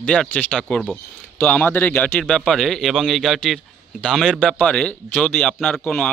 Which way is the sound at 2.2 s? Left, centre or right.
Centre.